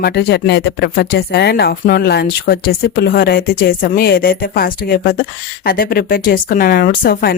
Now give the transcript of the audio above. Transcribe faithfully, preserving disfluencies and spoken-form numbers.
టమాటా చట్నీ అయితే ప్రిఫర్ చేశాను. And afternoon లంచ్కి వచ్చేసి పులిహోర అయితే చేసాము. ఏదైతే ఫాస్ట్గా అయిపోతుందో అదే ప్రిపేర్ చేసుకున్నాను అనమాట. So final.